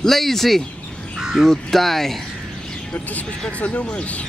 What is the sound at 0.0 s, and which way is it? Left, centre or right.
Speech, centre.